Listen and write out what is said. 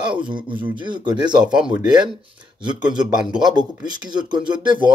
Azordi, zot kone zanfan modern, zot konn zot bann drwa boukou plis ki zot konn zot devwar.